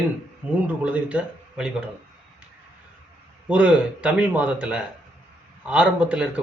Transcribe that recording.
3 குலதெய்வத்தை வழிபடணும். ஒரு தமிழ் மாதத்தில் ஆரம்பத்தில் இருக்க.